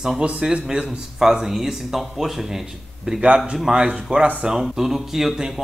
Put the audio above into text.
São vocês mesmos que fazem isso. Então, poxa, gente, obrigado demais, de coração. Tudo que eu tenho